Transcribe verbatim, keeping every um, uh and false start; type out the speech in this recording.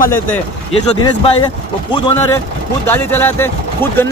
लेते हैं। ये जो दिनेश भाई है वो खुद ओनर है, खुद गाड़ी चलाते, खुद गन्ना।